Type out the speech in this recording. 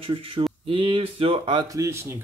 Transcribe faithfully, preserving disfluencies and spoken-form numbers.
Чуть-чуть. И все отличненько.